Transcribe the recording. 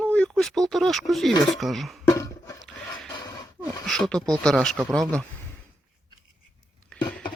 Ну, якусь полторашку з'їв, я скажу. Ну, що то полторашка, правда?